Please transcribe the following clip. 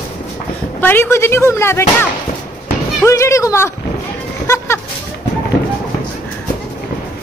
परी खुद नहीं घूमना बेटा, फुलझड़ी घुमा।